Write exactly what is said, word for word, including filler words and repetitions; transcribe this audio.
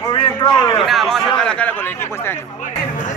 Muy bien, Claudia. Y nada, vamos a sacar la cara con el equipo este año.